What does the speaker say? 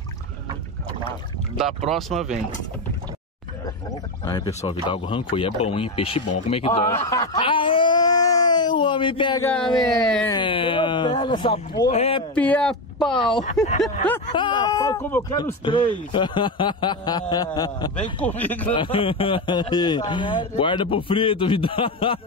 Da próxima vem. Aí, pessoal, Vidalgo arrancou e é bom, hein? Peixe bom, como é que dói? Aê, o homem pega mesmo! Pega essa porra! É piapau! Piapau como eu quero os três! É, vem comigo! Guarda pro frito, Vidalgo!